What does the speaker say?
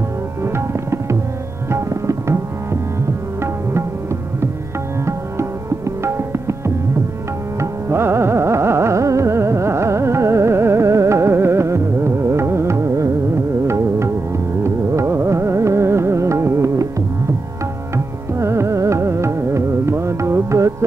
(no speech)